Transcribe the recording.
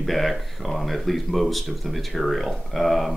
Feedback on at least most of the material.